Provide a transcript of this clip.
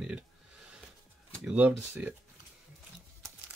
Need. You love to see it.